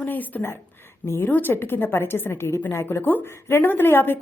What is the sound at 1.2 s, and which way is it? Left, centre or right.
Speech, left.